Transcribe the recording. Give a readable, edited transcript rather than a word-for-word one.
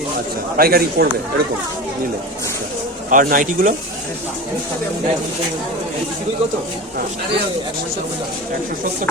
আচ্ছা, পাইকারি পড়বে এরকম নিলে। আচ্ছা, আর নাইটিগুলো? কত? 170।